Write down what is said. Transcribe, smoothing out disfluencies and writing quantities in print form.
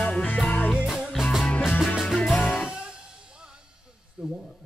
I was sighing, 'cause she's the one. The one.